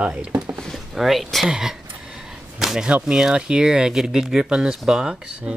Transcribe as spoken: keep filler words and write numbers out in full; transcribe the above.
Alright, you're gonna help me out here. I get a good grip on this box.